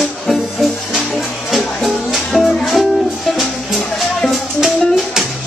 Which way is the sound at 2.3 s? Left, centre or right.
Centre.